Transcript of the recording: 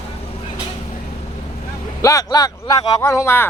ลากออกก่อนผมมา